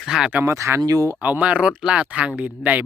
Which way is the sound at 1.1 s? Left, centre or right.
Right.